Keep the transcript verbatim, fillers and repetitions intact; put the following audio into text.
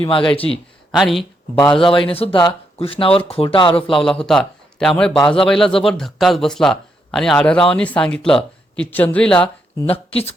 मागायची आणि बाजाबाईने सुद्धा कृष्णावर खोटा आरोप लावला होता. त्यामुळे बाजाबाईला जबर धक्काच बसला आणि आढळरावांनी सांगितलं की चंद्रीला नक्कीच.